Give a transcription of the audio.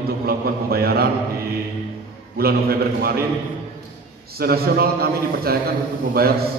Untuk melakukan pembayaran di bulan November kemarin, senasional kami dipercayakan untuk membayar.